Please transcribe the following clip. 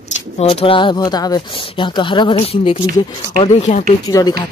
और थोड़ा बहुत आप यहाँ का हरा भरा सीन देख लीजिए। और देखिए आपको एक चीज़ और दिखाता।